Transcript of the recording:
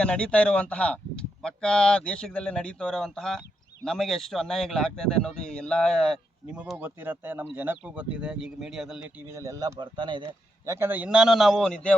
ನಡೀತಾ ಇರುವಂತಹ ಪಕ್ಕಾ ದೇಶದಲ್ಲಿ ನಡೀತಾ ಇರುವಂತಹ ನಮಗೆ ಎಷ್ಟು ಅನ್ಯಾಯಗಳಾಗ್ತಾ ಇದೆ ಅನ್ನೋದು ಎಲ್ಲ ನಿಮಗೂ ಗೊತ್ತಿರುತ್ತೆ, ನಮ್ಮ ಜನಕ್ಕೂ ಗೊತ್ತಿದೆ. ಈಗ ಮೀಡಿಯಾದಲ್ಲಿ, ಟಿವಿದಲ್ಲಿ ಎಲ್ಲ ಬರ್ತಾನೆ ಇದೆ. ಯಾಕಂದರೆ ಇನ್ನೂ ನಾವು ನಿದ್ದೆ.